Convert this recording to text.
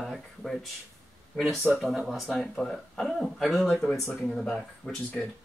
Back, which, I mean, I slept on it last night, but I don't know. I really like the way it's looking in the back, which is good.